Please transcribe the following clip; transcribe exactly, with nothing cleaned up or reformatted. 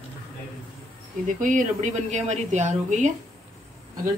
ये देखो, ये रबड़ी बनके हमारी तैयार हो गई है। अगर।